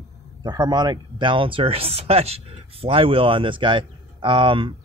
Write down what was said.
The harmonic balancer slash flywheel on this guy.